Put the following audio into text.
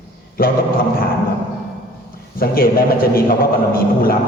เราต้องทำฐานก่อน สังเกตไหมมันจะมีคำว่าบารมีผู้รับ